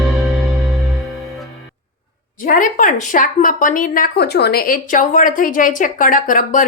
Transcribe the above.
જ્યારે પણ શાકમાં પનીર નાખો છો ને એ ચવળ થઈ જાય છે, કડક રબર.